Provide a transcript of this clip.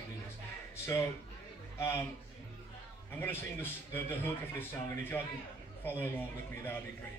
Do this. So I'm going to sing the hook of this song, and if y'all can follow along with me, that would be great.